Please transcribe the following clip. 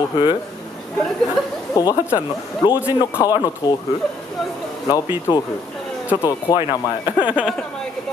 腐？おばあちゃんの老人の皮の豆腐？ラオピー豆腐。ちょっと怖い名前。